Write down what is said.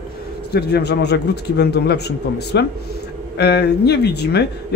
Stwierdziłem, że może grudki będą lepszym pomysłem. Nie widzimy.